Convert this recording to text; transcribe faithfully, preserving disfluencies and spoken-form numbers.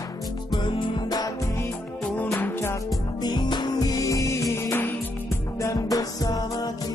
Mendaki puncak tinggi dan bersama.